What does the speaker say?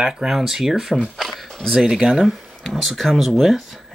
Backgrounds here from Zeta Gundam. Also comes with